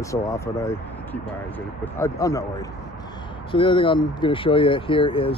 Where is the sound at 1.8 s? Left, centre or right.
Centre.